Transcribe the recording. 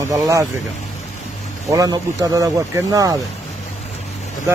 Dall'Africa o l'hanno buttata da qualche nave.